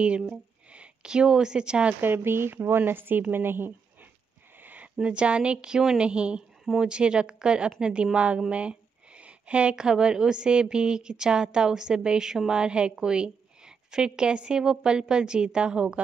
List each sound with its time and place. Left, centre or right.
0.3 s a woman's voice: centre
2.0 s speech: right
5.0 s a woman's voice: right
6.6 s a woman's voice: centre
6.9 s a woman's voice: centre